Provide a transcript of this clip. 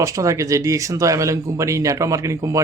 প্রশ্ন থাকে যে ডিএক্সএন তো MLM company, network marketing company.